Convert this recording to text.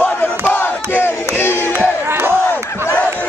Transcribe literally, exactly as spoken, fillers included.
Motherfucking eat it! One.